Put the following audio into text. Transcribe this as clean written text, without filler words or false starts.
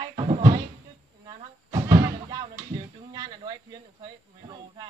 Ai cũng nói chứ là nó giao nó đi đường trứng nha là đói thiên được thấy mày lồ ra.